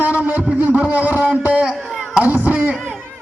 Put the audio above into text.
జ్ఞానం నేర్పించిన గురువు ఎవరు అంటే అది శ్రీ.